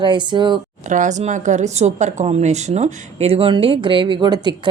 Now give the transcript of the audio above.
Rice, rajma curry super combination. ఇదిగోండి, gravy కూడా thick.